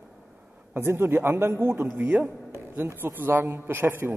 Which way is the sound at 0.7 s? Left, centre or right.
Right.